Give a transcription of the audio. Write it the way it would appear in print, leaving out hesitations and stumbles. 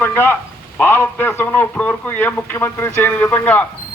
భారతదేశంలో ఇప్పటి వరకు ఏ ముఖ్యమంత్రి చేయని విధంగా.